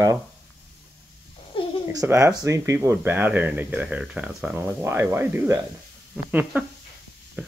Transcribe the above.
Except I have seen people with bad hair and they get a hair transplant. I'm like, why? Why do that?